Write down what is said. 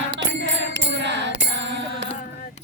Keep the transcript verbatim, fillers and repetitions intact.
पंढरपुराचा.